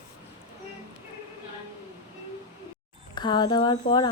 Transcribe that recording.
খাওয়া দাওয়ার পর।